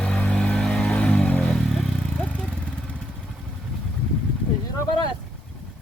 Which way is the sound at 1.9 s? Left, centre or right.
Centre.